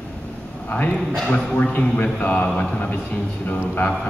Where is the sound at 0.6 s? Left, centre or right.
Left.